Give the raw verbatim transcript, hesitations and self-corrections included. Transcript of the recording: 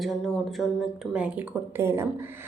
জন্য ওর জন্য একটু ম্যাগি করতে এলাম।